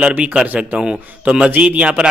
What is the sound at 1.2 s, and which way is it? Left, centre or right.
Speech, right.